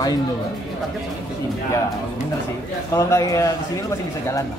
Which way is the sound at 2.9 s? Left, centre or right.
Centre.